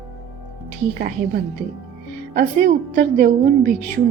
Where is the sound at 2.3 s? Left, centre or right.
Right.